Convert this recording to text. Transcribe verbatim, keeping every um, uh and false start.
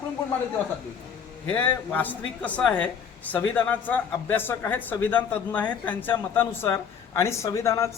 Supreme court मागे तेव्हा साथ देऊ. हे वास्तविक कसं आहे, संविधानाचा अभ्यासक आहेत, संविधान तज्ज्ञ आहेत, त्यांच्या मतानुसार आणि संविधानाचा.